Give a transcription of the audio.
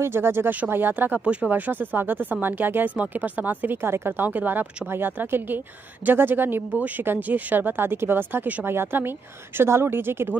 हुई जगह जगह शोभा यात्रा का पुष्प वर्षा से स्वागत सम्मान किया गया। इस मौके पर समाजसेवी कार्यकर्ताओं के द्वारा शोभा यात्रा के लिए जगह जगह नींबू, शिकंजी, शरबत आदि की व्यवस्था की। शोभा यात्रा में श्रद्धालु डीजे की धुन।